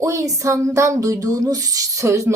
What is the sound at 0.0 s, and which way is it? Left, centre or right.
Speech, right.